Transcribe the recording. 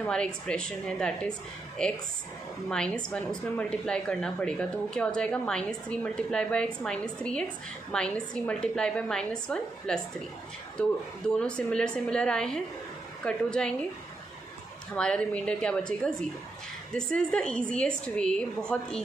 हमारा एक्सप्रेशन है that is x minus 1, उसमें मल्टीप्लाई करना पड़ेगा, तो वो क्या हो जाएगा, -3 multiply by x minus 3x minus 3 multiply by -1 plus 3। तो दोनों सिमिलर सिमिलर आए हैं, कट हो जाएंगे, हमारा रिमाइंडर क्या बचेगा, 0। This is the easiest way, बहुत।